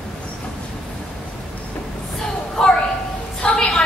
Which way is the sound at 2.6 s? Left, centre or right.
Centre.